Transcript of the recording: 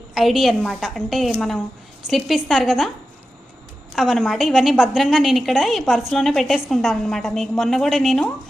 ID అనమాట. అంటే మనం స్లిప్ ఇస్తారు కదా, అవన్నమాట. ఇవన్నీ భద్రంగా నేను ఇక్కడ ఈ పర్సులోనే పెట్టేసుకుంటాను అనమాట. మీకు మొన్న కూడా నేను